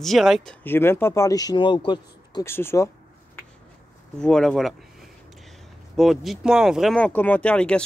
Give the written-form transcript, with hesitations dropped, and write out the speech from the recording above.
Direct, j'ai même pas parlé chinois ou quoi que ce soit. Voilà, voilà. Bon, dites-moi vraiment en commentaire, les gars, ce